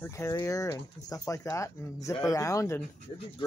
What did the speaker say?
Her carrier and stuff like that, and zip around and. It'd be great.